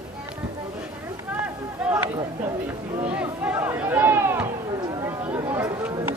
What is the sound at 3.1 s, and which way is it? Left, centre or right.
Chatter, centre.